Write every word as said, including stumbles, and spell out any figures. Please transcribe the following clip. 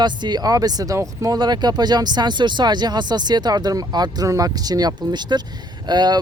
Lastiği A B S'den okutma olarak yapacağım. Sensör sadece hassasiyet arttırmak için yapılmıştır. Ee,